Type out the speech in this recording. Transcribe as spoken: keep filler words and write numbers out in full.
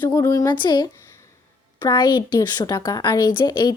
টুকু রুই মাছে প্রায় দেড়শো টাকা। আর এই যে এই।